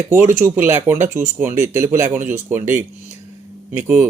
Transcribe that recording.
కోడి చూపులు లేకుండా చూసుకోండి, తెలుపు లేకుండా చూసుకోండి. మీకు.